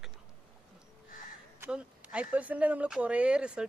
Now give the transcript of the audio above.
അപ്പം ഐപ്പൾസിന്റെ നമ്മൾ കുറേ റിസൾട്ട്.